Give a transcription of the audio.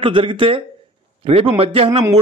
జరిగితే రేపు మధ్యాహ్నం 3.